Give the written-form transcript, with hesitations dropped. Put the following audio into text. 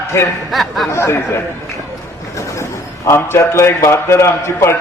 आमच्यातला एक बहादर आमची पार्टी.